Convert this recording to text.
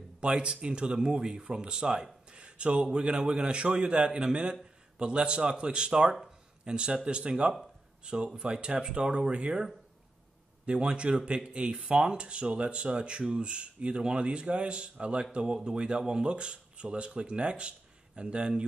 bites into the movie from the side. So we're gonna show you that in a minute, but let's click start and set this thing up. So if I tap start over here, they want you to pick a font. So let's choose either one of these guys. I like the way that one looks. So let's click next, and then you